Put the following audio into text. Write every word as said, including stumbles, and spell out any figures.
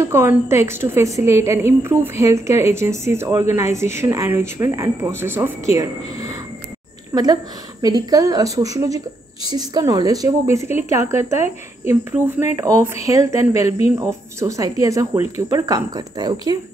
Context to facilitate and improve healthcare agencies organization, arrangement and process of care. मतलब medical sociologist का knowledge है वो basically क्या करता है, improvement of health and wellbeing of society as a whole के ऊपर काम करता है, ओके।